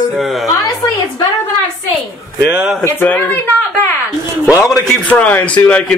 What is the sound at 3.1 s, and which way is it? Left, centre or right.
Speech, left.